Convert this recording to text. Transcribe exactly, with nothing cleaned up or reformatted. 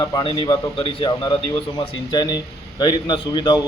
પાણીની વાતો કરી છે. આવનારા દિવસોમાં સિંચાઈની કઈ રીતના સુવિધાઓ.